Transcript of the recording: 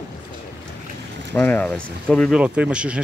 Ma nema veze. To bi bilo to, imaš još.